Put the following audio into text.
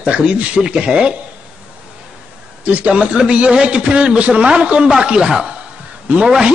तक़लीद शिर्क है तो इसका मतलब यह है कि फिर मुसलमान कौन बाकी रहा? मुवहिद।